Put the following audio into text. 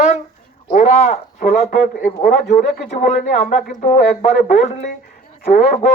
ওরা solar project, ওরা জোরে কিছু বলেনি, আমরা কিন্তু একবারে বোল্ডলি জোর।